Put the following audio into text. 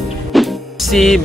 Si.